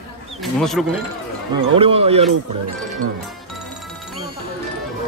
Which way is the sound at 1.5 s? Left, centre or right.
Centre.